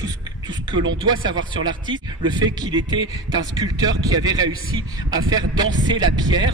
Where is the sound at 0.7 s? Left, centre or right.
Right.